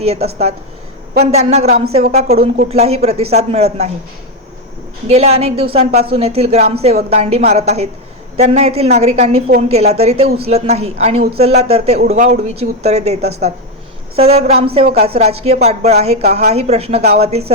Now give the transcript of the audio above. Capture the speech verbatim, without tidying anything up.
येत असतात, पण त्यांना ग्रामसेवकाकडून कुठलाही प्रतिसाद मिळत नाही. गेल्या अनेक दिवसांपासून येथील ग्रामसेवक दांडी मारत आहेत. त्यांना येथील नागरिकांनी फोन केला तरी ते उचलत नाही आणि उचलला तर ते उडवाउडवीची उत्तरे देत असतात. सदर ग्रामसेवकास राजकीय पाठबळ आहे का, हाही प्रश्न गावातील.